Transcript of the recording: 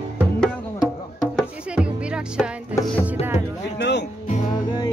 हामी चाहिँ यसरी उभिरहेको छ, अन्त सिधाहरू।